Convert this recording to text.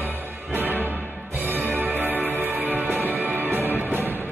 (no speech)